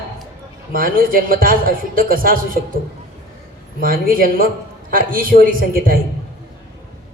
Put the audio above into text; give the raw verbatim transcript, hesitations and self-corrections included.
माणूस जन्मतःच अशुद्ध कसा असू शकतो? मानवी जन्म हा ईश्वरी संकेत आहे.